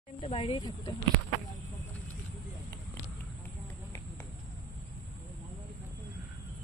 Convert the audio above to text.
বাইরেই থাকতে হয়।